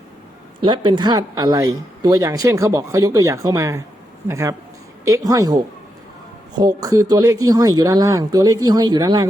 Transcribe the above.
และเป็นธาตุอะไร ตัวอย่างเช่นเขาบอกเขายกตัวอย่างเข้ามานะครับ x ห้อย6 6คือตัวเลขที่ห้อยอยู่ด้านล่าง ตัวเลขที่ห้อยอยู่ด้านล่าง